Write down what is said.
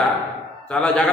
చాలా జాగ్రత్త.